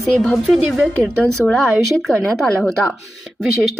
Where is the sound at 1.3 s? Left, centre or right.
Centre.